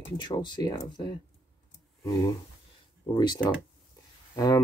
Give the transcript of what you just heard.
Control C out of there. We'll restart.